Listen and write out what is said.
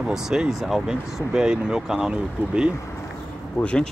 Vocês, alguém que souber aí no meu canal no YouTube aí, por gentileza.